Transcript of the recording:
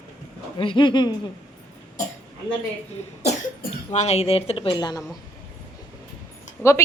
வாங்க, இதை எடுத்துகிட்டு போயிடலாம் நம்ம. கோபி.